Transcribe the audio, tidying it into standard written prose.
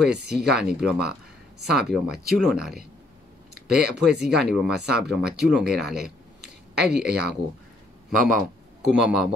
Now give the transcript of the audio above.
ဖွဲ့စည်းကနေပြီးတော့မှစပြီးတော့မှကျူးလွန်တာလေ။ဘယ်အဖွဲ့အစည်းကနေပြီးတော့မှစပြီးတော့မှကျူးလွန်ခဲ့တာလဲ။အဲ့ဒီအရာကိုမောင်မောင်ကိုမောင်မောင်။